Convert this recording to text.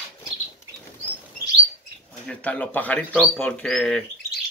Aquí están los pajaritos porque